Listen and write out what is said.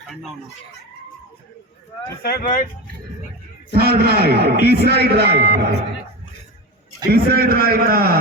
Third raid, decide raid, decide raid.